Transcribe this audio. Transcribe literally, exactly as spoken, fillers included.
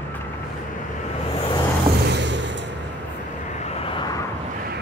(no speech)